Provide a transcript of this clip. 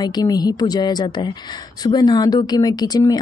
मायके में ही पुजाया जाता है। सुबह नहा धो के मैं किचन में।